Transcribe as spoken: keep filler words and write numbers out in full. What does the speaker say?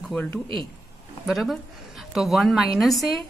Equal to એ, બરાબર? તો one minus એ.